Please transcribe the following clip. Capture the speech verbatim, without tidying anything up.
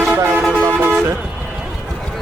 টাকা মতো দাম বলছে।